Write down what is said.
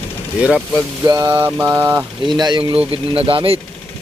Hirap pag mahina yung lubid na nagamit.